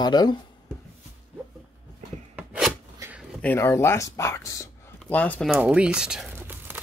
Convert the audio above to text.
Auto. And our last box, last but not least,